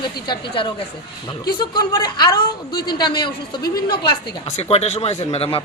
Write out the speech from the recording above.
টিচারও গেছে। কিছুক্ষণ পরে আরো 2-3টা মেয়ে অসুস্থ বিভিন্ন ক্লাস থেকে। আজকে কয়টার সময় আছেন ম্যাডাম?